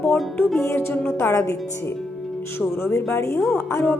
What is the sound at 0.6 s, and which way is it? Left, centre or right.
Speech, left.